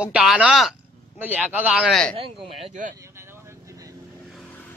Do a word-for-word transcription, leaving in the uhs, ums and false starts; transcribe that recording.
Con trò nó nó dạ có con này. Thấy con mẹ chưa?